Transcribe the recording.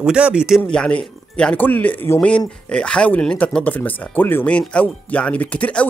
وده بيتم يعني كل يومين. حاول ان انت تنظف المسقى كل يومين، أو يعني بالكتير قوي.